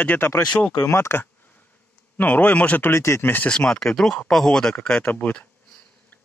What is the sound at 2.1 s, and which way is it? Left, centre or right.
Speech, left.